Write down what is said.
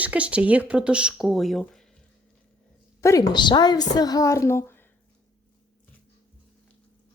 Ще їх протушкую. Перемішаю все гарно.